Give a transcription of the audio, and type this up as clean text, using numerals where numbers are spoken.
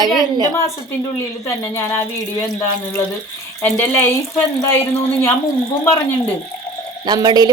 2 മാസത്തിന്റെ ഉള്ളിൽ തന്നെ ഞാൻ ആ വീഡിയോ എന്താന്നുള്ളത്, എന്റെ ലൈഫ് എന്തായിരുന്നു എന്ന് ഞാൻ മുമ്പും പറഞ്ഞിട്ടുണ്ട്. നമ്മുടെ.